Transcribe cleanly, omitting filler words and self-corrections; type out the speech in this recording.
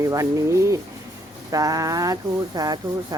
วันนี้ สาธุ สาธุสา